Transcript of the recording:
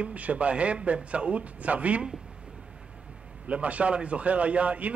שבהם באמצעות צווים, למשל אני זוכר היה.